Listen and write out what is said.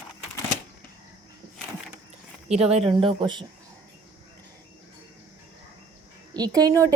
22వ question.